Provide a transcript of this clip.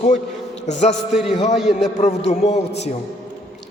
Застерігає неправдомовців.